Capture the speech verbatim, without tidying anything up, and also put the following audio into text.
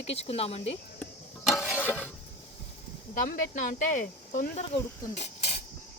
ఉడికించుకుందామండి. దమ్ పెట్టినా అంటే తొందరగా ఉడుకుతుంది.